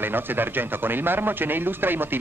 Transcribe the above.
Le nozze d'argento con il marmo ce ne illustra i motivi.